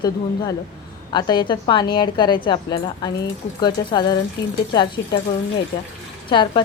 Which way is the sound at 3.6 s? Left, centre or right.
Centre.